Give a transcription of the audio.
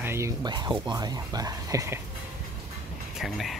ហើយយើងបេះហូបអស់ហើយបាទខាងនេះ។